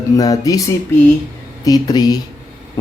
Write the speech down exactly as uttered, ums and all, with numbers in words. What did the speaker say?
Na D C P T three.